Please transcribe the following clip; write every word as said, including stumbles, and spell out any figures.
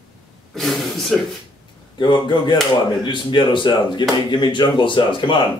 Go, go ghetto on me. Do some ghetto sounds. Give me, give me jungle sounds. Come on.